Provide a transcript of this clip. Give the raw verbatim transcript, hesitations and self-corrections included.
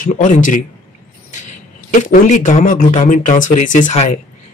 Or injury. If only gamma glutamyl transferase is high,